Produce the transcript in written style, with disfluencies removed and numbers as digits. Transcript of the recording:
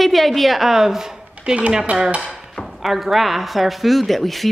The idea of digging up our grass, our food that we feed.